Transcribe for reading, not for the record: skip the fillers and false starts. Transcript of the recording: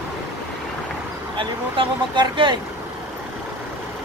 Kalimutan ko magkarga eh.